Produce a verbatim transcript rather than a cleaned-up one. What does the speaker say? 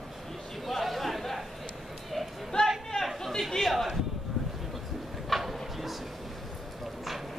Дай мяч, что ты делаешь? Десять.